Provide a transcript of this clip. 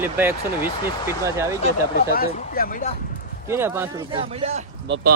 દિલીપભાઈ 120ની સ્પીડમાંથી આવી ગયા છે આપણી સાથે. કેને 5 રૂપિયા બાપા.